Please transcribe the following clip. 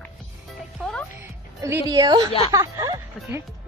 Take photo? Video. Yeah. Okay.